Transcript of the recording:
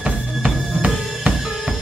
(no speech)